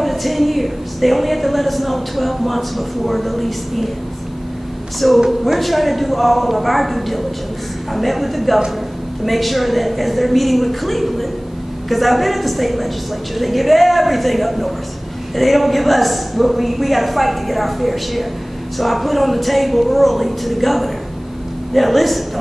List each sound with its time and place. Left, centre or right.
0.0 s a woman's voice: centre
5.0 s a woman's voice: centre